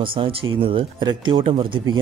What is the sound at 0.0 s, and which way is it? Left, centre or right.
A man's voice, right.